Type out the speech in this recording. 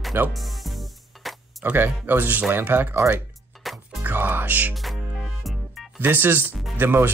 Nope. Okay. Oh, is it just a land pack? All right. Oh, gosh. This is the most